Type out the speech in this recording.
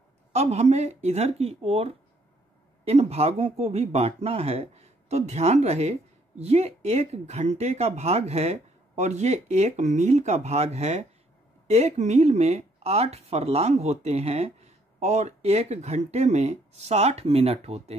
अब हमें इधर की ओर इन भागों को भी बांटना है, तो ध्यान रहे ये 1 घंटे का भाग है और ये 1 मील का भाग है। 1 मील में 8 फरलांग होते हैं और 1 घंटे में 60 मिनट होते।